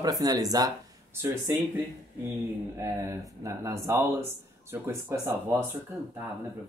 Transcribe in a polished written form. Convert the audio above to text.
Para finalizar, o senhor sempre nas aulas, o senhor com essa voz, o senhor cantava, né, professor?